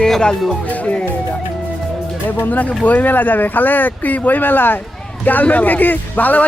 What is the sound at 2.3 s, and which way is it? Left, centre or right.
Speech, left.